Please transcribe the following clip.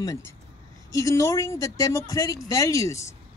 Ignoring the democratic values.